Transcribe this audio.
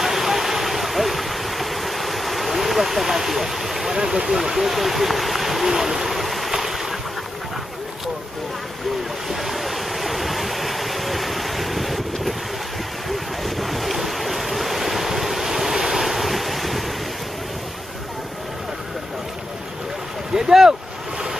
Jaydev.